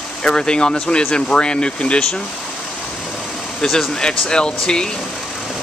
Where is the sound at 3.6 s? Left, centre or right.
Centre.